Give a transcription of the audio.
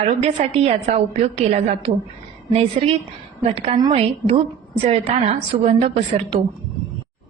आरोग्यासाठी याचा उपयोग केला जातो. नैसर्गिक घटकांमुळे धूप जळताना सुगंध पसरतो.